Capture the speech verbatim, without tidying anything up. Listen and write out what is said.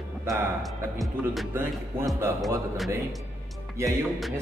da, da pintura do tanque quanto da roda também. E aí eu